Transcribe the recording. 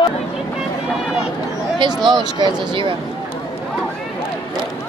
His lowest grade's a 0.